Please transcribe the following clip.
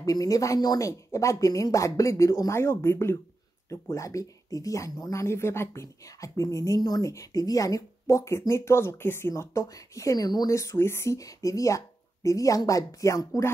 Agbeme ne va nyɔ nɛ, ebe agbeme ŋgba gblẽ gbe ɖe o ma yɔ gbegble o. Ɖeko la be ɖevi ya nyɔ na ne ve ba agbeme, agbeme ne nyɔ nɛ, ɖevi ya ne kpɔ ke ne trɔ zu kesinɔtɔ, xixeme nuwo ne su esi, ɖevi ya ŋgba bia ŋku ɖe.